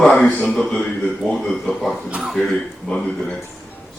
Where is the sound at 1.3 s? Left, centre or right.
Centre.